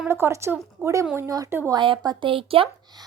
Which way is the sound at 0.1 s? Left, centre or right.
Right.